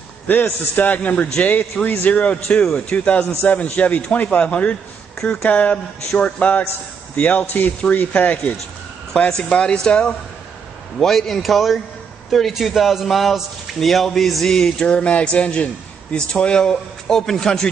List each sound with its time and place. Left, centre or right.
0.3 s a man's voice: left
9.4 s speech: centre
11.0 s a man's voice: centre